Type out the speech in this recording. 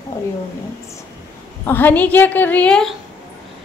और ये ऑनियंस। और हनी क्या कर रही है?